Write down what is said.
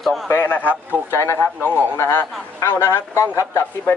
ตรงเป๊ะนะครับ ถูกใจนะครับน้องหงนะฮะ เอานะฮะกล้องครับจับที่ใบ